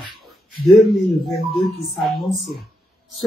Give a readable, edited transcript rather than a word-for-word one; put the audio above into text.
2022 qui s'annonce là.